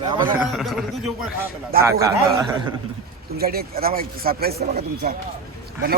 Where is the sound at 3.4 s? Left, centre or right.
Right.